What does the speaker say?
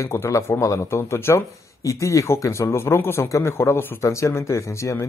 Encontrar la forma de anotar un touchdown. Y TJ Hockenson, los Broncos, aunque han mejorado sustancialmente defensivamente,